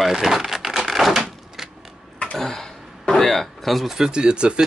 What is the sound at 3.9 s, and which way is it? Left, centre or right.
Speech, centre.